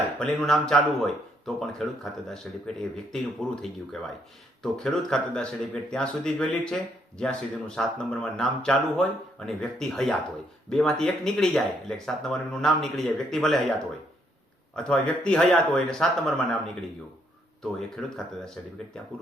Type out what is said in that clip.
ભલે એનું નામ ચાલુ હોય તો પણ ખેડૂત ખાતેદાર સર્ટિફિકેટ એ વ્યક્તિનું પૂરું થઈ ગયું કહેવાય. તો ખેડૂત ખાતેદાર સર્ટિફિકેટ ત્યાં સુધી જ વેલિડ છે જ્યાં સુધીનું 7 નંબરમાં નામ ચાલુ હોય અને વ્યક્તિ હયાત હોય. બેમાંથી એક નીકળી જાય, એટલે 7 નંબરનું નામ નીકળી જાય, વ્યક્તિ ભલે હયાત હોય, અથવા વ્યક્તિ હયાત હોય અને 7 નંબરમાં નામ નીકળી ગયું, તો એ ખેડૂત ખાતેદાર સર્ટિફિકેટ ત્યાં પૂરું.